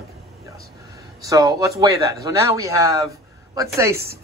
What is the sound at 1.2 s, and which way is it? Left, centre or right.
Speech, centre.